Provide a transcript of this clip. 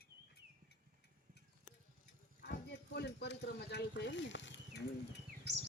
આ ગેટ ખોલીને પરિક્રમા ચાલુ થઈ એમ ને?